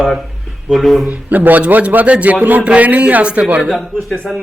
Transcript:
বলুন, মানে বজবজ বাদে যে কোনো ট্রেনই আসতে পারবে। যাদবপুর স্টেশন।